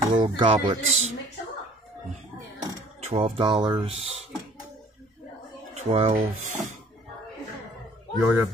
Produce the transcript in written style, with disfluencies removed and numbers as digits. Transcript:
Little goblets. $12. 12. Yoda.